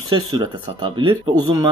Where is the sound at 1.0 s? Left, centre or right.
Centre.